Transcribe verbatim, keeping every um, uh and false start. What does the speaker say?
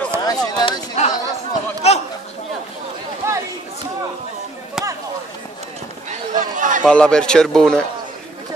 Palla per Cerbone.